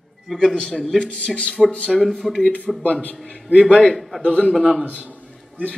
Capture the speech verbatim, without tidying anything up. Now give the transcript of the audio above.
Look at this line. Lift six foot, seven foot, eight foot bunch. We buy a dozen bananas. These